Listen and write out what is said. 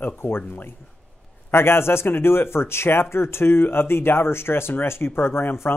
accordingly. All right, guys, that's going to do it for Chapter 2 of the Diver Stress and Rescue Program from